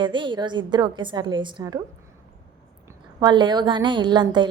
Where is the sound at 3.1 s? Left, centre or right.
Centre.